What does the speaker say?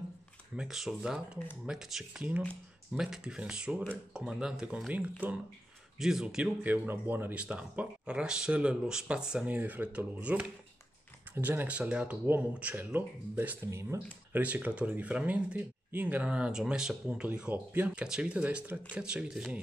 Mech soldato, Mech cecchino, Mech difensore, comandante Convicton, Jizukiru, che è una buona ristampa, Russell lo spazzaneve frettoloso, Genex alleato uomo uccello, best meme, riciclatore di frammenti, ingranaggio messa a punto di coppia, cacciavite destra, cacciavite sinistra.